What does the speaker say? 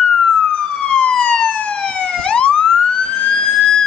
(no speech)